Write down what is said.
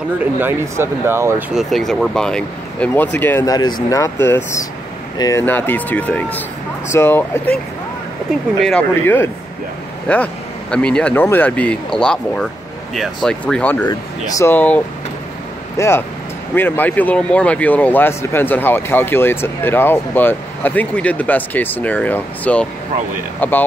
$197 for the things that we're buying. And once again, that is not this and not these two things. So I think we made out pretty good. Yeah. Yeah. I mean, yeah, normally that'd be a lot more. Yes. Like 300. Yeah. So, yeah. I mean, it might be a little more, might be a little less. It depends on how it calculates it out. But I think we did the best case scenario. So probably, yeah. About.